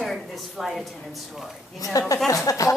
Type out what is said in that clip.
This flight attendant story, you know, that's